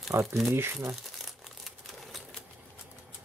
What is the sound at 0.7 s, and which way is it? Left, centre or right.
Crumpling, centre.